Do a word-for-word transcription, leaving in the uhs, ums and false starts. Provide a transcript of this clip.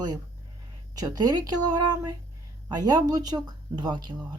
Слив чотири кілограми, а яблучок два кілограми.